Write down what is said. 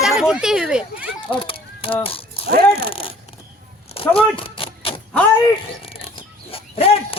জিততেই হবে। রেড, সবুজ, height, red.